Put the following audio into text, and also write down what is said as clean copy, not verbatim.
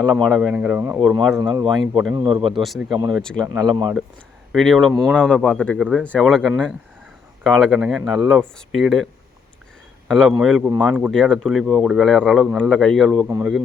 நல்ல மாடாக வேணுங்கிறவங்க ஒரு மாடு இருந்தாலும் வாங்கி போட்டேன்னு இன்னொரு 10 வருஷத்துக்கு கம்முன்னு வச்சுக்கலாம். நல்ல மாடு. வீடியோவில் மூணாவதாக பார்த்துட்டு இருக்கிறது செவலக்கன்று காளைக்கன்றுங்க. நல்ல ஸ்பீடு, நல்லா முயல் மான் குட்டியாட்ட துள்ளி போகக்கூடிய விளையாடுற அளவுக்கு நல்ல கைகால் ஊக்கம் இருக்குது.